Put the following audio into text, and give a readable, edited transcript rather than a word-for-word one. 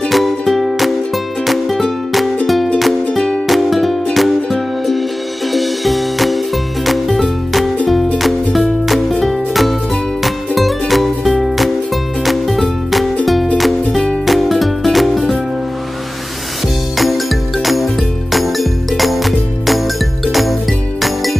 (no speech)